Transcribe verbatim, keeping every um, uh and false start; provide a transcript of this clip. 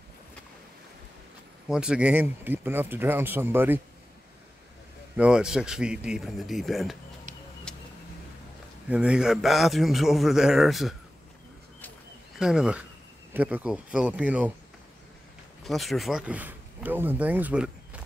Once again, deep enough to drown somebody. No, it's six feet deep in the deep end. And they got bathrooms over there. So kind of a typical Filipino clusterfuck of building things, but.